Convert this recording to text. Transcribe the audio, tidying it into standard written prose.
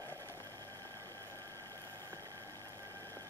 (no speech)